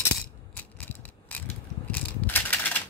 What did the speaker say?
(no speech)